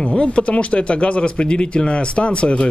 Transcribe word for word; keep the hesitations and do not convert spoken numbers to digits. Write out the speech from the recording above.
Ну, потому что это газораспределительная станция, то